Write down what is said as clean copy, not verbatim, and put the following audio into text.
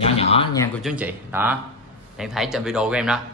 Nhỏ nhỏ nha cô chú anh chị. Đó, đang thấy trên video của em đó.